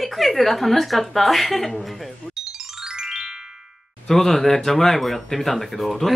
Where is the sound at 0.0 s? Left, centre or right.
Centre.